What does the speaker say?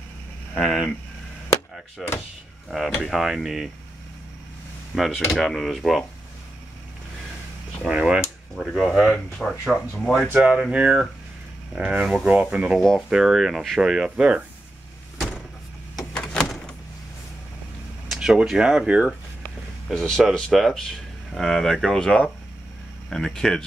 And access behind the medicine cabinet as well. So anyway, we're going to go ahead and start shutting some lights out in here, and we'll go up into the loft area and I'll show you up there. So what you have here is a set of steps that goes up, and the kids